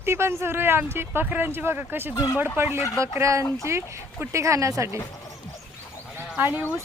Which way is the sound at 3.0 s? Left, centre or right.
Right.